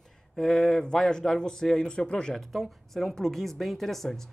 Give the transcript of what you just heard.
vai ajudar você aí no seu projeto. Então, serão plugins bem interessantes.